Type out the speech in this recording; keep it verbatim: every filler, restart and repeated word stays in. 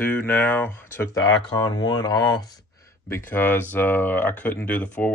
Now, took the Icon one off because uh, I couldn't do the forward.